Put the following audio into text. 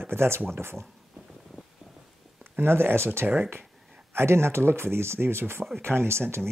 But that's wonderful. Another esoteric. I didn't have to look for these. These were kindly sent to me.